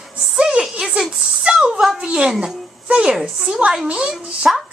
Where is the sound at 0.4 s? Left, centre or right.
Right.